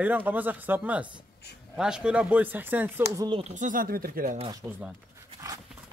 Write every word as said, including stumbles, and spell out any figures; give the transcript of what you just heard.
Hayron qolmasa hisob emas. Mana shu qo'ylar bo'yi sakson chiqsa, uzunligi to'qson santimetr keladi mana shu qo'zilarni.